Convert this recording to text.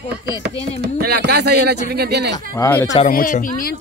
Porque tiene mucho. En la casa y en la chilín que tiene. Ah, le echaron mucho.